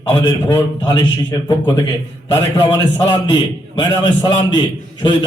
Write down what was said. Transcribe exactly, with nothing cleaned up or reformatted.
আমাদের ভোট ধানের শীষের পক্ষ থেকে তারেক রহমানের সালাম দিয়ে, ম্যাডামের সালাম দিয়ে শহীদ।